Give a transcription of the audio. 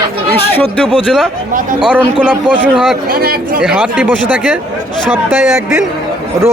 ঈশ্বরদী উপজেলা অরণখোলা পশুর হাট। এই হাটটি বসে থাকে সপ্তাহে একদিন।